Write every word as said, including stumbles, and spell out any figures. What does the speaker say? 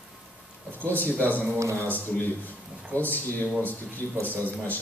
Of course, he doesn't want us to leave. Of course, he wants to keep us as much.